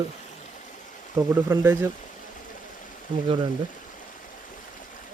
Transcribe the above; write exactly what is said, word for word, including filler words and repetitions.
Road ഫ്രണ്ടേജും നമുക്കിവിടെ ഉണ്ട്.